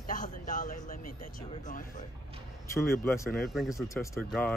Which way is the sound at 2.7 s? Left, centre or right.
Centre.